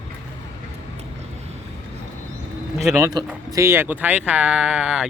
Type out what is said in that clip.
นี่ถนนสี่แยกอุทัยค่ะ